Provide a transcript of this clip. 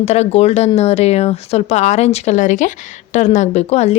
ಒಂಥರ ಗೋಲ್ಡನ್ ಸ್ವಲ್ಪ orange ಕಲರಿಗೆ turn ಆಗಬೇಕು. ಅಲ್ಲಿ.